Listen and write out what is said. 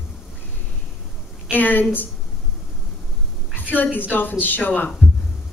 And I feel like these dolphins show up.